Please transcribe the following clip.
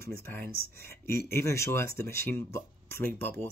From his parents. He even showed us the machine to make bubbles.